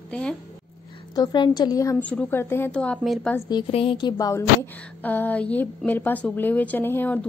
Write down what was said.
हैं। तो फ्रेंड चलिए हम शुरू करते हैं। तो आप मेरे पास देख रहे हैं कि बाउल में ये मेरे पास उबले हुए चने हैं और